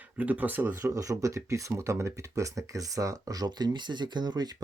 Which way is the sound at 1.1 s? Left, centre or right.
Right.